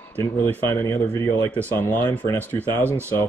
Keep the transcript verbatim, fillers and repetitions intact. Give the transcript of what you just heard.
Didn't really find any other video like this online for an S two thousand, so.